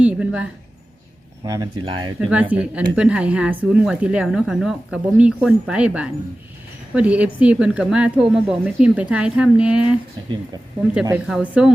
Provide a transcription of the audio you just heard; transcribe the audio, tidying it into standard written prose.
เพิ่นว่า ว่ามันสิหลาย เพิ่นว่าสิอันเพิ่นให้50งวดที่แล้วเนาะค่ะเนาะก็บ่มีคนไปบาดนี้พอดี FC เพิ่นก็มาโทรมาบอกแม่พิมพ์ไปถ่ายถ้ำแหน่ แม่พิมพ์กับ ผมจะไปเข้าทรง